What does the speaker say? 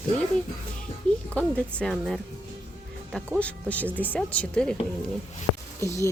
І кондиціонер. Також по 64 гривні. Є.